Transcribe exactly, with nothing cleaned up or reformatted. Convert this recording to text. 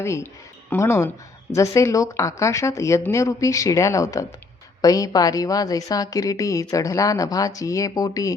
म्हणून जसे लोक आकाशात यज्ञरूपी शिड्या लावतात. पै पारिवा जैसा किरीटी चढला नभाचिये पोटी.